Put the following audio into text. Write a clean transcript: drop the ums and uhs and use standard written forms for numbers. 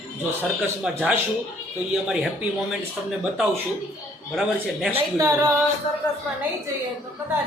જો સર્કસમાં જાશું તો એ અમારી હેપી મોમેન્ટ્સ તમને બતાવશું, બરાબર છે? નેક્સ્ટ નહીતર સર્કસમાં નહીં જઈએ તો કદાચ.